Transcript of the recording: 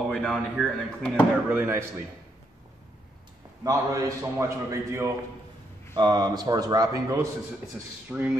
The way down to here and then clean in there really nicely. Not really so much of a big deal as far as wrapping goes. It's extremely